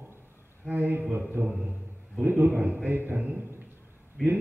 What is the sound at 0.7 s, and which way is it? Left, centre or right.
Mantra, right.